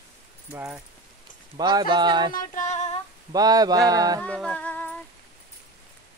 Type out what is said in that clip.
Bye. Bye bye. Bye bye. Bye.